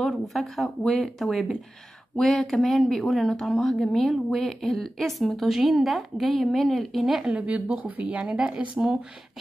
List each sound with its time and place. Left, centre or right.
0.0 s a woman's voice: centre
7.2 s speech: right